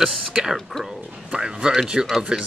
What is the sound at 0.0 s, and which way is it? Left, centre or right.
Speech, centre.